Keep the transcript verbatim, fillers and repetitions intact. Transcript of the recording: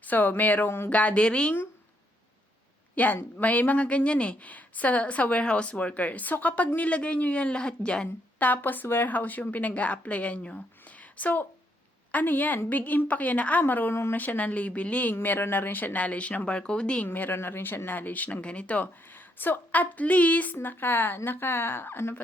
So, merong gathering. Yan, may mga ganyan eh, sa, sa warehouse worker. So, kapag nilagay nyo yan lahat dyan, tapos warehouse yung pinag-a-applyan nyo. So, ano yan, big impact yan na, ah, marunong na siya ng labeling, meron na rin siya knowledge ng barcoding, meron na rin siya knowledge ng ganito. So, at least, naka, naka, ano pa.